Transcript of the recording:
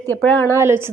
എത്തിയപ്പോഴാണ് ആലോചിച്ചത്.